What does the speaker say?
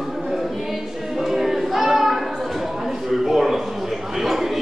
Niech żyje. Wolność niech żyje.